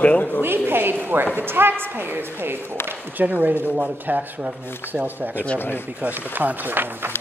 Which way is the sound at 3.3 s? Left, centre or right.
Right.